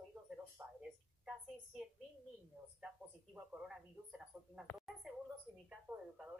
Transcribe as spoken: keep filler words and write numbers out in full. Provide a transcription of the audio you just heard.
Oídos de los padres, casi cien mil niños dan positivo al coronavirus en las últimas dos. El segundo sindicato de educadores.